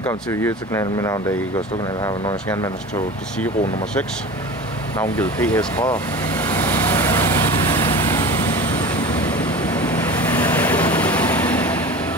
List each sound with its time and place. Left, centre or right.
0.0 s speech: centre
4.9 s speech: centre
6.4 s vehicle: centre